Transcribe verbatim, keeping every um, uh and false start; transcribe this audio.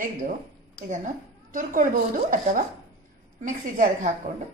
ತೆಗೆದು ಇದನ್ನು ತುರ್ಕೊಳ್ಬೋದು ಅಥವಾ ಮಿಕ್ಸಿ ಜಾರಿಗೆ ಹಾಕ್ಕೊಂಡು.